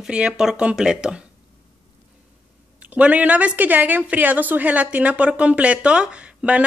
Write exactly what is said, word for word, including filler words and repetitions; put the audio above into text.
Enfríe por completo. Bueno, y una vez que ya haya enfriado su gelatina por completo, van a